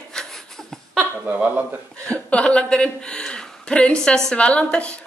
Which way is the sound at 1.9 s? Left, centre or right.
Centre.